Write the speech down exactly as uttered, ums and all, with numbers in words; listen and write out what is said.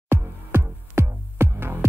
(no speech)